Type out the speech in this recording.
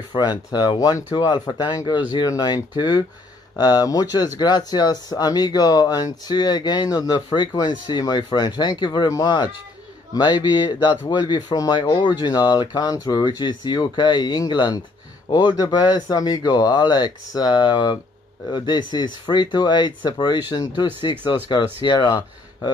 Friend, 12 Alpha Tango 092. Muchas gracias, amigo, and see you again on the frequency, my friend. Thank you very much. Maybe that will be from my original country, which is UK, England. All the best, amigo. Alex, this is 328 separation 26 Oscar Sierra.